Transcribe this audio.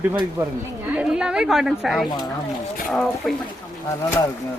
மாதிரி இருக்கு பாருங்க. எல்லாமே காட்டன் சாரி. ஆமாம் ஆமாம். ஓகே. அது நல்லா இருக்குங்க.